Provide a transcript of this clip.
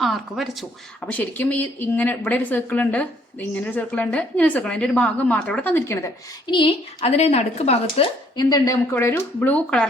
ആർക്ക് വരച്ചു. അപ്പോൾ ശരിക്കും ഈ ഇങ്ങനെ ഇവിടെ ഒരു സർക്കിൾ ഉണ്ട്, ഇങ്ങനെ ഒരു സർക്കിൾ ഉണ്ട്, ഇങ്ങനെ ഒരു സർക്കിൾ, അതിന്റെ ഒരു ഭാഗം മാത്രം ഇവിടെ തന്നിരിക്കുന്നത്. ഇനി അതിന്റെ നടുക്ക് ഭാഗത്ത് എന്തുണ്ട്? നമുക്കിവിടെ ഒരു ബ്ലൂ കളർ.